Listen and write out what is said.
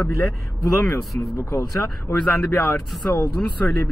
Bile bulamıyorsunuz bu kolçağı. O yüzden de bir artısı olduğunu söyleyebilirim.